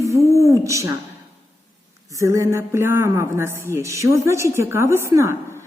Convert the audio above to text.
Співуча. Зелена пляма в нас є. Що значить, яка весна?